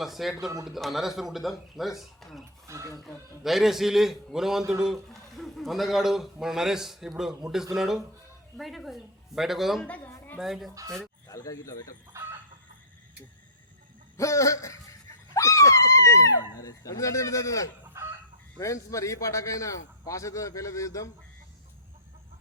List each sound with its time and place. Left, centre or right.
0.0 s a man's voice: centre
2.6 s speech: right
3.0 s a man's voice: centre
9.8 s a woman's voice: left
10.4 s a man's voice: centre
11.3 s speech: left
12.1 s chicken: right
14.2 s a man's voice: left